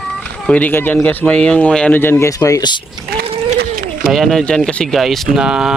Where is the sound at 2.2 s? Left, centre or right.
Left.